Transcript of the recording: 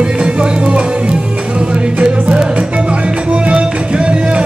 باي باي. حرام عليك يا طبعي مرادك.